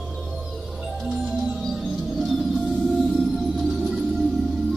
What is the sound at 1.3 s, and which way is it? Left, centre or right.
Music, centre.